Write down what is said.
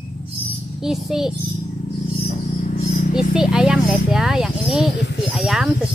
Isi ayam guys ya. Yang ini isi ayam.